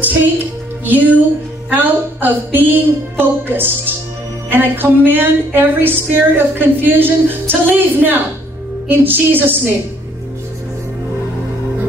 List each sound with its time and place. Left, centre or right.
0.8 s music: right